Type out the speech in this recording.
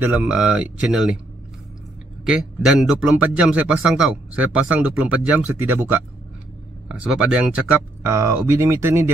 Dalam channel ni. Okey, dan 24 jam saya pasang tau. Saya pasang 24 jam, saya tidak buka. Sebab ada yang cakap OBD meter ni dia